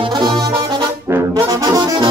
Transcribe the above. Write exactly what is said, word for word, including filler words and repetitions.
(no speech)